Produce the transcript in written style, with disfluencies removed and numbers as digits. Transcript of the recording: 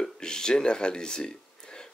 généralisée.